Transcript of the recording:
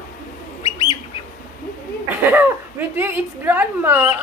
Wait, it's grandma.